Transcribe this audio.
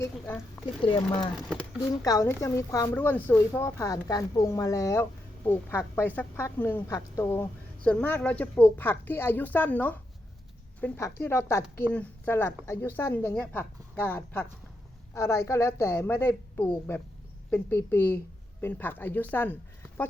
นะที่เตรียมมา ดินเก่านี่จะมีความร่วนซุยเพราะว่าผ่านการปรุงมาแล้ว ปลูกผักไปสักพักหนึ่งผักโต ส่วนมากเราจะปลูกผักที่อายุสั้นเนาะ เป็นผักที่เราตัดกินสลัดอายุสั้นอย่างเงี้ยผักกาดผัก อะไรก็แล้วแต่ไม่ได้ปลูกแบบเป็นปีๆเป็นผักอายุสั้น เพราะ